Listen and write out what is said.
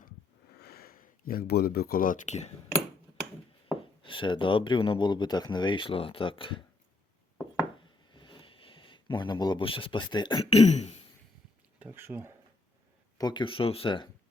Як були би колодки ще добрі, воно було би так не вийшло, так можна було б ще спасти. Так що поки що все.